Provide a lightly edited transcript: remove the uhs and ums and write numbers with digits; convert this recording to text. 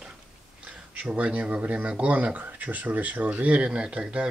Чтобы они во время гонок чувствовали себя уверенно и так далее.